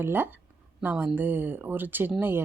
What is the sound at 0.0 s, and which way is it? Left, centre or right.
Speech, right.